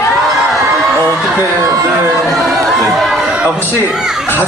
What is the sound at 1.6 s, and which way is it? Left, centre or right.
Speech, right.